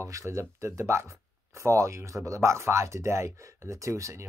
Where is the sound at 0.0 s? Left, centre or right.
Right.